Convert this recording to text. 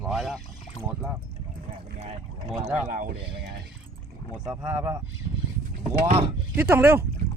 ร้อยแล้ว หมดแล้ว เป็นไง หมดแล้ว เราเดี๋ยวเป็นไง หมดสภาพแล้วว้า พี่ต้องเร็ว